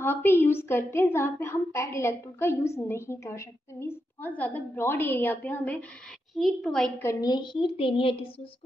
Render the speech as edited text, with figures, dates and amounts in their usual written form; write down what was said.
वहाँ पे यूज़ करते हैं जहाँ पे हम पैड इलेक्ट्रोड का यूज़ नहीं कर सकते। मीन्स बहुत ज़्यादा ब्रॉड एरिया पे हमें हीट प्रोवाइड करनी है, हीट देनी है टिश्यूज़ को।